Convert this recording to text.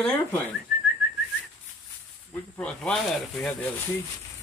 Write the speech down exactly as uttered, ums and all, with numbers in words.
Airplane. We could probably fly that if we had the other piece.